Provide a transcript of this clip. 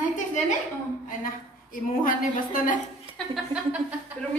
90s din eh? Ay na, imuhan ni basta na. Pero.